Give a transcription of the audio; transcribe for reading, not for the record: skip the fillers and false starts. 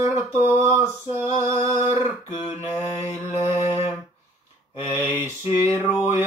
Kertoa särkyneille, ei siruja.